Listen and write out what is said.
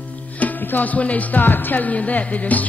Because when they start telling you that, they just